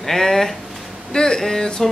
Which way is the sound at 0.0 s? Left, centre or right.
Centre.